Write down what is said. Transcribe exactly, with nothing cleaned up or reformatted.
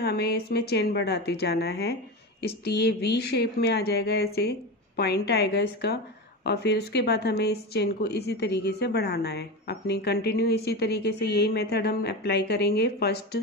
हमें इसमें चेन बढ़ाते जाना है। इस ये वी शेप में आ जाएगा, ऐसे पॉइंट आएगा इसका, और फिर उसके बाद हमें इस चेन को इसी तरीके से बढ़ाना है। अपनी कंटिन्यू इसी तरीके से यही मेथड हम अप्लाई करेंगे। फर्स्ट।